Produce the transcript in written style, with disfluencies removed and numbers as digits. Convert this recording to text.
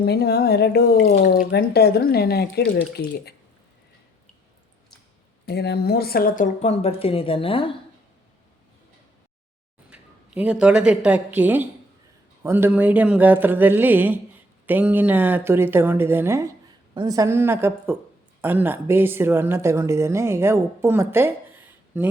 Minimum 2 ಗಂಟೆ ಆದರೂ ನೆನೆ ಹಾಕಿ ಇಡಬೇಕು ಹೀಗೆ. ಈಗ ನಾನು 3 ಸಲ ತೊಳ್ಕೊಂಡು ಬರ್ತೀನಿ ಇದನ್ನು. ಈಗ ತೊಳೆದಿಟ್ಟ ಅಕ್ಕಿ, ಒಂದು ಮೀಡಿಯಮ್ ಗಾತ್ರದಲ್ಲಿ ತೆಂಗಿನ ತುರಿ ತಗೊಂಡಿದ್ದೇನೆ. ಒಂದು ಸಣ್ಣ ಕಪ್ಪು ಅನ್ನ, ಬೇಯಿಸಿರುವ ಅನ್ನ ತಗೊಂಡಿದ್ದೇನೆ. ಈಗ ಉಪ್ಪು ಮತ್ತು.